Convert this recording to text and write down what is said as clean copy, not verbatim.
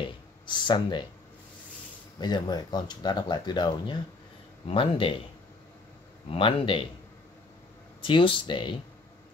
Sunday. Bây giờ mời con chúng ta đọc lại từ đầu nhé. Monday, Monday, Tuesday.